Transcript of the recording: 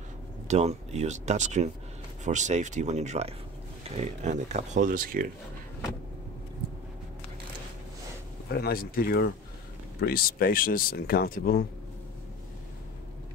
Don't use touchscreen for safety when you drive. Okay, and the cup holders here. Very nice interior, pretty spacious and comfortable.